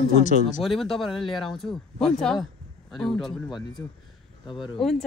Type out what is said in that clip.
हुन्छ हुन्छ। भोलि पनि तपाईँहरूलाई लिएर आउँछु। हुन्छ। अनि होटल पनि भनिदिन्छु तपाईँहरू। हुन्छ।